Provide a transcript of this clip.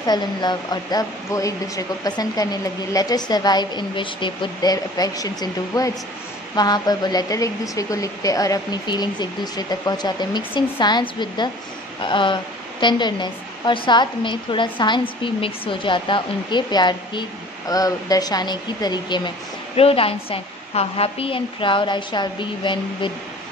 Fell in love, और तब वो एक दूसरे को पसंद करने लगे। Letters survive in which they put their affections into words. वहाँ पर वो लेटर एक दूसरे को लिखते और अपनी फीलिंग्स एक दूसरे तक पहुँचाते। Mixing science with the tenderness, और साथ में थोड़ा साइंस भी मिक्स हो जाता उनके प्यार की दर्शाने की तरीके में। Wrote Einstein, "How happy and proud I shall be when with